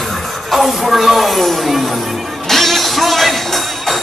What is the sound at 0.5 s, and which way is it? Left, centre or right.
Speech, centre.